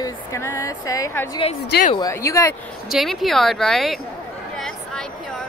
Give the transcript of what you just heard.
Was gonna say, how'd you guys do? You guys, Jamie PR'd, right? Yes, I PR'd.